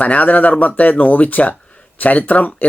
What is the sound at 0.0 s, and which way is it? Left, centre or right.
Speech, left.